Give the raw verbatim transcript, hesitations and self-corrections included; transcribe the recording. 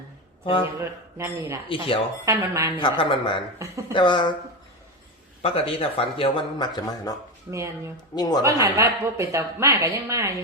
เพราะว่า ทะเบียนรถนั่นนี่ล่ะ อีเขียว ขั้นมันมานี่ ครับขั้นมันหมานแต่ว่าปกติถ้าฝันเกี่ยวมันมักจะมาเนาะ แม่นอยู่ มีงวด ว่าหันว่าบ่เป็นแต่มาก็ยังมาอยู่